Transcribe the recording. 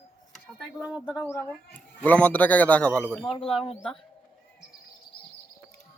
সাথে গোলার মধ্যটা উড়াবো। গোলা মধ্যটাকে আগে দেখা ভালো করে। নর গোলার মধ্যে।